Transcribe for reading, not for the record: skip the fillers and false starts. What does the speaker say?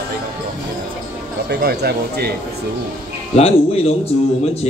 来，五位龙主，我们请。